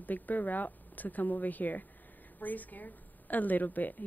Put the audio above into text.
Big Bear route to come over here. Were you scared? A little bit.